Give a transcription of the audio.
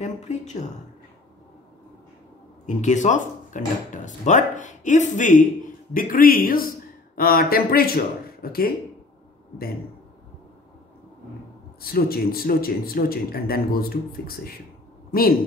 Temperature in case of conductors. But if we decrease temperature, okay, then slow change, slow change, slow change, and then goes to fixation. Mean.